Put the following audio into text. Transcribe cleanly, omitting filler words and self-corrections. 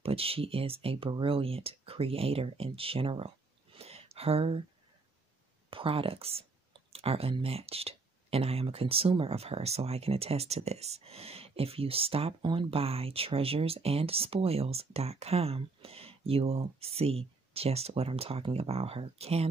but she is a brilliant creator in general. Her products are unmatched, and I am a consumer of her, so I can attest to this. If you stop on by treasuresandspoils.com, you will see just what I'm talking about. Her